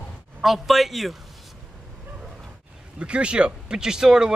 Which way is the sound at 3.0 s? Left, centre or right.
Right.